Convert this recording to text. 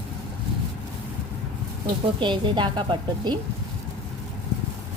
ఉప్పు కేజీ దాకా పట్టుద్ది.